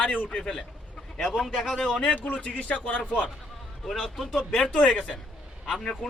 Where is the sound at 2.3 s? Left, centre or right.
Left.